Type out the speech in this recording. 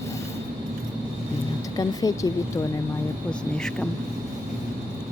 От, конфетів і то немає по знижкам.